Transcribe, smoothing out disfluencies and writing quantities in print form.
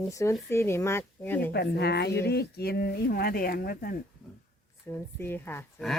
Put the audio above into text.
04นี่มักอยู่ มีนี่ ปัญหาอยู่ที่กินอีหัวแดงว่าซั่น 04ค่ะ